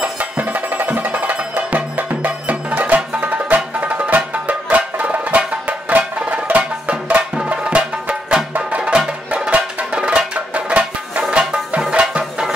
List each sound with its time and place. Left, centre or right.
0.2 s music: right